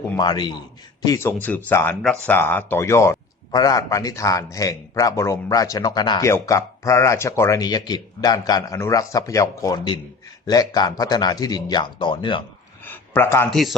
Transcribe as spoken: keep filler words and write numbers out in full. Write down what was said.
กุมารี ที่ทรงสืบสานรักษาต่อยอด พระราชปณิธานแห่งพระบรมราชนกนาถเกี่ยวกับพระราชกรณียกิจด้านการอนุรักษ์ทรัพยากรดิน และการพัฒนาที่ดินอย่างต่อเนื่อง ประการที่